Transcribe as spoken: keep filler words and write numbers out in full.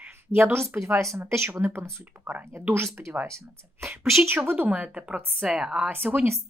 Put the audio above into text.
Я дуже сподіваюся на те, що вони понесуть покарання. Дуже сподіваюся на це. Пишіть, що ви думаєте про це. А сьогодні.